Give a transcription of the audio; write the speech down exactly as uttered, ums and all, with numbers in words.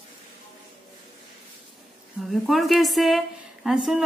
હવે કોણ કહેશે? આ શું?